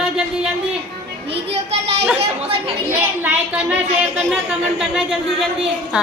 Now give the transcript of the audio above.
जल्दी जल्दी वीडियो का लाइक करना, शेयर करना, कमेंट करना, जल्दी जल्दी।